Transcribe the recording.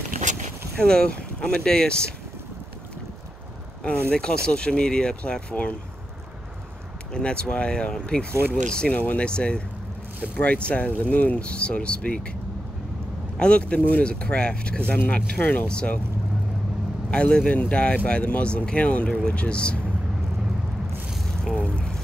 Hello, I'm a deist. They call social media a platform. And that's why Pink Floyd was, you know, when they say the bright side of the moon, so to speak. I look at the moon as a craft because I'm nocturnal, so I live and die by the Muslim calendar, which is